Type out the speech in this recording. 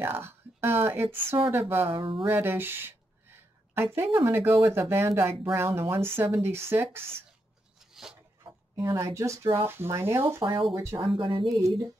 Yeah, it's sort of a reddish. I think I'm going to go with the Van Dyke Brown, the 176. And I just dropped my nail file, which I'm going to need.